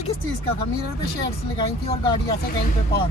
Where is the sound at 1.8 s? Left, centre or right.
Centre.